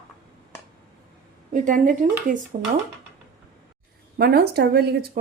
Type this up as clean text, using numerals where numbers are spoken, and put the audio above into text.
వీటన్నిటిని తీసుకుందాం. మనం స్టవ్ వెలిగించుకో.